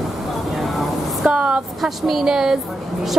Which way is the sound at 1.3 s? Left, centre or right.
Centre.